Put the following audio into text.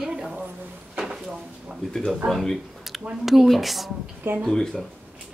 Or take long? It takes up one week. 2 weeks. 2 weeks.